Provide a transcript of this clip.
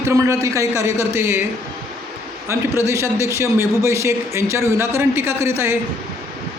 मित्रमंडळातील काही कार्यकर्ते हे आमचे प्रदेशाध्यक्ष मेहबूबभाई शेख यांच्यावर विनाकारण टीका करीत आहे.